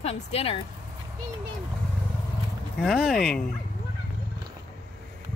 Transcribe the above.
Comes dinner. Hi.